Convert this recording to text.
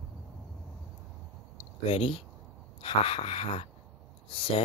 Ready? Ha ha ha. Set.